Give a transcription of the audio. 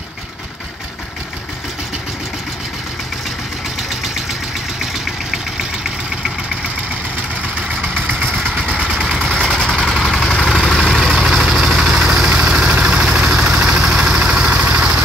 (no speech)